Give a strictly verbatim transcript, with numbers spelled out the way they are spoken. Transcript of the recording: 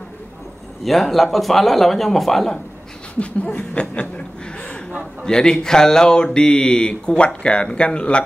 Ya, laqad fa'ala lawannya maf'ala. Jadi kalau dikuatkan kan.